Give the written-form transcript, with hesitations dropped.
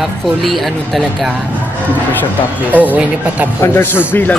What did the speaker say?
Fully ano talaga. Hindi pa siya tapos. Oo, hindi pa tapos. Under surveillance.